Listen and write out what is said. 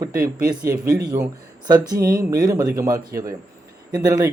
பேசிய வீடியோ சர்ச்சையை மேலும் அதிகமாக்கியது. இந்த நிலையில்.